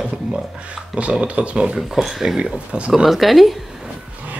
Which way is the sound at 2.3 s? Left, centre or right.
Right.